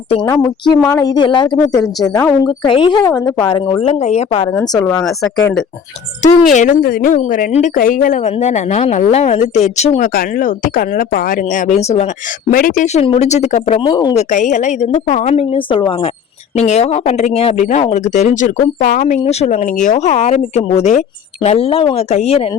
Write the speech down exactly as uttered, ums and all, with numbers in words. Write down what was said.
பார்த்தீங்கன்னா முக்கியமான இது எல்லாருக்குமே தெரிஞ்சதுதான். உங்க கைகளை வந்து பாருங்க, உள்ளங்கையை பாருங்கன்னு சொல்லுவாங்க. செகண்ட், தூங்கி எழுந்ததுமே உங்க ரெண்டு கைகளை வந்து என்னன்னா நல்லா வந்து தேய்ச்சி உங்க கண்ணில் ஊற்றி கண்ணில் பாருங்க அப்படின்னு சொல்லுவாங்க. மெடிடேஷன் முடிஞ்சதுக்கு அப்புறமும் உங்க கைகளை, இது வந்து பாமிங்னு சொல்லுவாங்க. நீங்க யோகா பண்றீங்க அப்படின்னா உங்களுக்கு தெரிஞ்சிருக்கும், பாமிங்னு சொல்லுவாங்க. நீங்க யோகா ஆரம்பிக்கும் போதே நல்லா உங்க கையை ரெண்டு.